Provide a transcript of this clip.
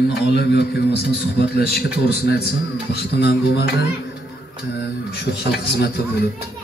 Olib yoki bo'lmasam suhbatlashishga, to'g'risini aytsam, baxtim ham bo'lmadi. Shu xalq xizmati bo'lib.